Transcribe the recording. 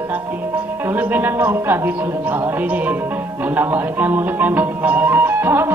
তাতে চলবে না নৌকা ভীষণ ঝড় রে, মন আমার কেমন কেমন করে।